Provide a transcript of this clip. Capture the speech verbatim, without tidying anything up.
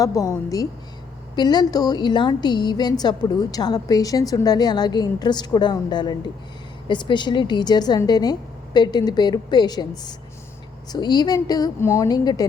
బాగుంది. పిల్లలతో ఇలాంటి ఈవెంట్స్ అప్పుడు చాలా పేషెన్స్ ఉండాలి, అలాగే ఇంట్రెస్ట్ కూడా ఉండాలండి. ఎస్పెషల్లీ టీచర్స్ అంటేనే పెట్టింది పేరు patience. So event morning ten.